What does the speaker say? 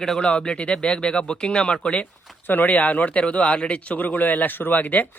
ಗಿಡಗಳು ಅವೈಬಿಲಿಟಿ ಇದೆ. ಬೇಗ ಬೇಗ ಬುಕ್ಕಿಂಗ್ನ ಮಾಡ್ಕೊಳ್ಳಿ. ಸೊ ನೋಡಿ, ನೋಡ್ತಾ ಇರೋದು ಆಲ್ರೆಡಿ ಚಿಗುರುಗಳು ಎಲ್ಲ ಶುರುವಾಗಿದೆ.